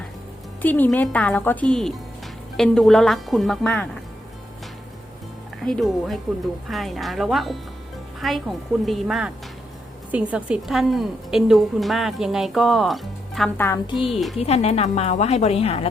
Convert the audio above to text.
ที่มีเมตตาแล้วก็ที่ เอ็นดูแล้วรักคุณมากๆอ่ะ ให้คุณดูไพ่นะแล้วว่า ไพ่ของคุณดีมาก สิ่งศักดิ์สิทธิ์ท่านเอ็นดูคุณมากยังไงก็ทำตามที่ท่านแนะนำมาว่าให้บริหารแล้ว